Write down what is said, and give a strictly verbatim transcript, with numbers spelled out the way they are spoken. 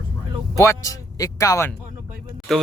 પાંચ એકાવન. તો.